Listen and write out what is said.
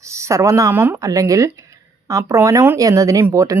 സർവനാമം അല്ലെങ്കിൽ ആ പ്രോനൗൺ എന്നതിന് ഇമ്പോർട്ടൻസ്.